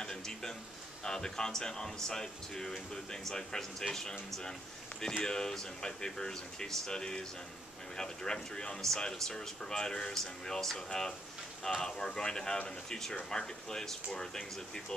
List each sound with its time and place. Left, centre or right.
0.0 s a sound: centre
1.0 s speech: centre
5.2 s speech: centre